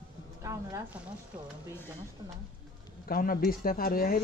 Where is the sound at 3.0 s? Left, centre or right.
Left.